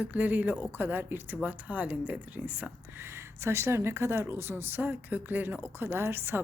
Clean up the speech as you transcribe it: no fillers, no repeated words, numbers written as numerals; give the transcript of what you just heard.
Kökleriyle o kadar irtibat halindedir insan. Saçlar ne kadar uzunsa köklerine o kadar.